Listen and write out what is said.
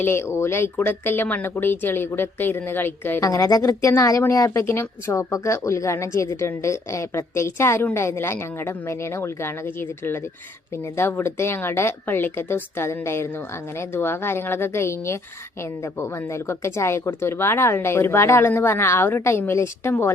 ഓല് അയിക്കൂടൊക്കെ മണ്ണ് കൂടി ഈ ചെളി കൂടെ ഒക്കെ ഇരുന്ന് കളിക്കായിരുന്നു. അങ്ങനെ അതാ കൃത്യം 4 മണിയായപ്പോഴേക്കിനും ഷോപ്പൊക്കെ ഉദ്ഘാടനം ചെയ്തിട്ടുണ്ട്. പ്രത്യേകിച്ച് ആരും ഉണ്ടായിരുന്നില്ല, ഞങ്ങളുടെ ഉമ്മ തന്നെയാണ് ഉദ്ഘാടനമൊക്കെ ചെയ്തിട്ടുള്ളത്. പിന്നെ ഇതാ ഇവിടുത്തെ ഞങ്ങളുടെ പള്ളിക്കത്തെ ഉസ്താദ് ഉണ്ടായിരുന്നു. അങ്ങനെ ദുആ കാര്യങ്ങളൊക്കെ കഴിഞ്ഞ് എന്താ വന്നവർക്കൊക്കെ ചായ കൊടുത്ത് ഒരുപാട് ആളുണ്ടായിരുന്നു. ഒരുപാട് ആളെന്ന് പറഞ്ഞാൽ ആ ഒരു ടൈമിൽ ഇഷ്ടം പോലെ.